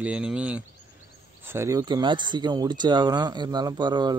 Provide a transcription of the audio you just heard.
Enemy. சரி okay, match சீக்கிரம் முடிச்சே ஆகணும். இருந்தாலும் பரவாயில்ல.